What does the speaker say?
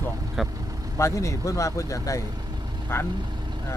2 ครับ บาดที่นี่เพิ่นว่าเพิ่นอยากได้ผาน